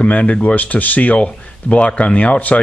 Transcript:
Recommended was to seal the block on the outside.